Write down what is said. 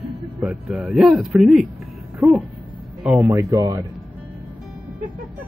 But yeah, that's pretty neat. Cool. Oh my God.